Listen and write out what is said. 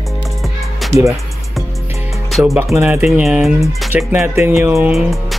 Di ba? So, back na natin yan. Check natin yung